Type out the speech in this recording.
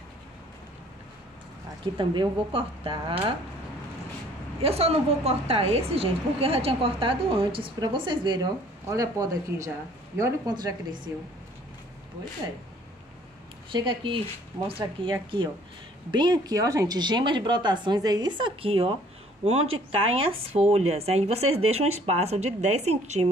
Aqui também eu vou cortar. Eu só não vou cortar esse, gente, porque eu já tinha cortado antes, pra vocês verem, ó. Olha a poda aqui já. E olha o quanto já cresceu. Pois é. Chega aqui, mostra aqui, aqui, ó. Bem aqui, ó, gente, gemas de brotações, é isso aqui, ó. Onde caem as folhas. Aí vocês deixam um espaço de 10 centímetros.